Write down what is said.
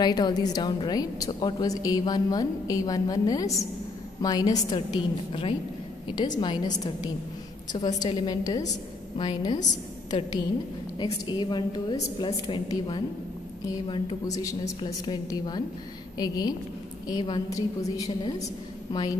Write all these down, right? So what was A11? A11 is minus 13, right? It is minus 13. So first element is minus 13. Next A12 is plus 21. A12 position is plus 21. Again A13 position is minus